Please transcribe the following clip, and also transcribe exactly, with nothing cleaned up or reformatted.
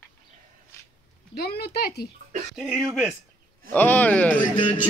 Domnul tati. Te iubesc. Ai, ai.